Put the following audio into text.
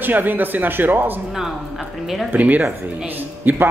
Tinha vindo assim na Cheirosa? Não, a primeira vez. Primeira vez. É. E pra